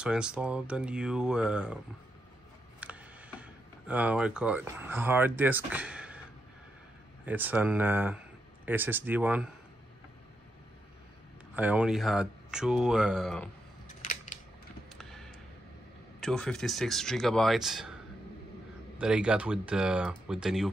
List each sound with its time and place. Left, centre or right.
0.0 s speech: centre
2.8 s speech: centre
7.2 s speech: centre
11.5 s speech: centre
14.9 s a sound: centre
16.2 s speech: centre
18.9 s speech: centre